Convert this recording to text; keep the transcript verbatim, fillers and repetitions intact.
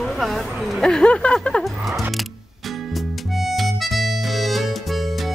Happy.